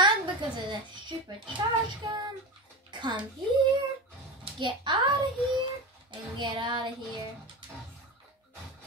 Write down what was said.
Because of the stupid charge gun. Come here, get out of here, and get out of here.